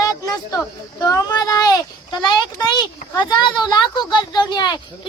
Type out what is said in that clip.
नसतो, तो अमर आहे. त्याला एक नाही, हजारो लाखो गर्दनी आहे.